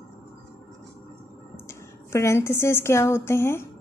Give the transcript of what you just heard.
Parenthesis क्या होते हैं?